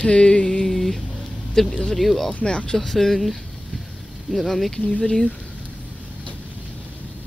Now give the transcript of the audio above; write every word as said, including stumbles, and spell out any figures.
To delete the video off my actual phone, and then I'll make a new video.